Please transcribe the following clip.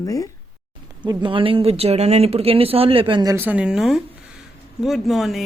Good morning బుజ్జాడా. నేను ఇప్పుడు ఎన్నిసార్లు లేపాను తెలుసా నిన్ను? Good morning.